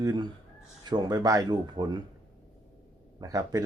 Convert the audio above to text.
นช่วงบ่ายๆรู้ผล นะครับเป็น